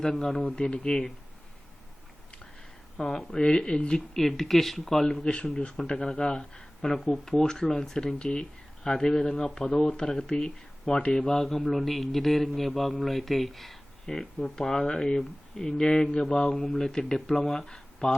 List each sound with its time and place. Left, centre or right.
0.0 s speech: centre
0.4 s speech: centre
3.0 s speech: centre
3.3 s speech: centre
4.1 s speech: centre
11.2 s a man's voice: centre